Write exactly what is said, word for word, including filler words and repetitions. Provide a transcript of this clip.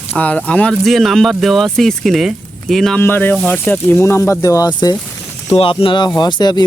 আর আমার যে নাম্বার দেওয়া আছে স্ক্রিনে, এই নাম্বারে WhatsApp imo number দেওয়া আছে। তো আপনারা হোয়াটসঅ্যাপ।